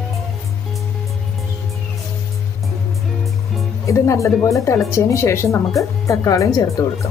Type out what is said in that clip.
ഇത് നല്ലതുപോലെ തിളച്ചതിന് ശേഷം നമുക്ക് തക്കാളിയും ചേർത്ത് കൊടുക്കാം.